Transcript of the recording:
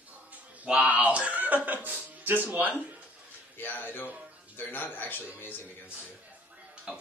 Wow. Just one? Yeah, I don't... They're not actually amazing against you. Oh.